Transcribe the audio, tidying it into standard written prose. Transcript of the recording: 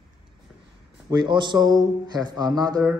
We also have another